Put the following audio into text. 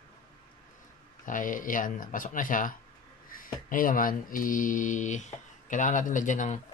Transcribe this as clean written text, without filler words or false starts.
Ayan, pasok na siya. Ngayon naman, kailangan natin lagyan ng